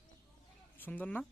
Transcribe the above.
সুন্দর না?